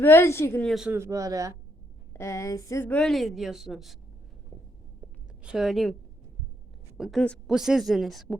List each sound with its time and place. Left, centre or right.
0.0 s a woman's voice: centre
2.1 s a woman's voice: centre
5.4 s a woman's voice: centre